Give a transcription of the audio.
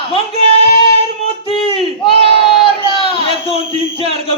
मंगल मूर्ती. 1 2 3 4.